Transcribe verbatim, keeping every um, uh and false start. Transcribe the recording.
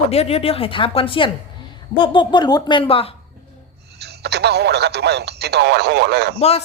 เดี๋ยวเดี๋ยวเดี๋ยวให้ถามก่อนเซียนบ่บ่บ่หลุดแม่นบ่ ถึงมาหงหมดครับถึงมาที่ตองวันหงหมดเลยครับ บ่